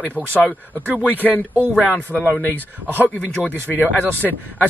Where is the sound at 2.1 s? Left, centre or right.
Centre.